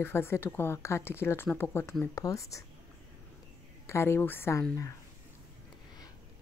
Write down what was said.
Taarifa zetu kwa wakati kila tunapokuwa tumepost. Karibu sana.